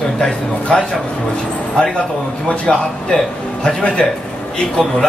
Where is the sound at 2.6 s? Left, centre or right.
Centre.